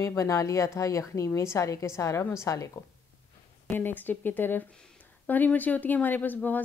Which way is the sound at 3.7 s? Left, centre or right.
Left.